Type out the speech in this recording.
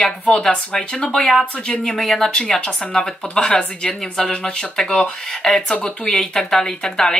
Jak woda, słuchajcie, no bo ja codziennie myję naczynia, czasem nawet po 2 razy dziennie, w zależności od tego, co gotuję i tak dalej, i tak dalej.